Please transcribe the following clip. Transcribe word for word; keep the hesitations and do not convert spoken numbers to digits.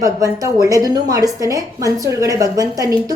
ಭಗವಂತ ಒಳ್ಳೇದನ್ನು ಮಾಡಿಸ್ತಾನೆ, ಮನ್ಸೊಳಗಡೆ ಭಗವಂತ ನಿಂತು.